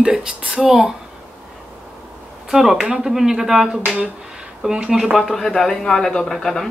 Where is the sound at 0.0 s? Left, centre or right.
Centre.